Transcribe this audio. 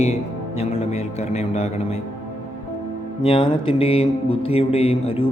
ഞങ്ങളുടെ മേൽ കരുണയുണ്ടാകണമേ. ജ്ഞാനത്തിന്റെയും ബുദ്ധിയുടെയും.